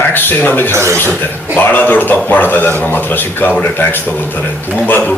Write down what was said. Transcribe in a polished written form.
Tax ನಮಗೆ ಹಾಗೆ ಅನ್ಸುತ್ತೆ, ಬಹಳ ದೊಡ್ಡ ತಪ್ಪು ಮಾಡ್ತಾ ಇದ್ದಾರೆ ನಮ್ಮ ಹತ್ರ, ಸಿಕ್ಕಾಪಟ್ಟೆ ಟ್ಯಾಕ್ಸ್ ತಗೋತಾರೆ, ತುಂಬಾ ದುಡ್ಡು.